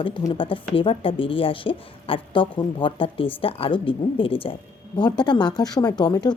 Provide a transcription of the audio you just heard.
ধনেপাতার ফ্লেভারটা বেরিয়ে আসে আর তখন ভর্তার টেস্টটা আরও দ্বিগুণ বেড়ে যায়। ভর্তাটা মাখার সময় টমেটোর